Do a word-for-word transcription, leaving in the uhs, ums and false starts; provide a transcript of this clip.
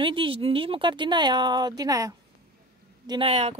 Nu-i nici, nici măcar din aia, din aia. Din aia.